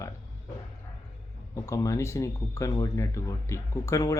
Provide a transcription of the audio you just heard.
ఒక మనిషిని కుక్కను కొట్టినట్టు కొట్టి, కుక్కను కూడా.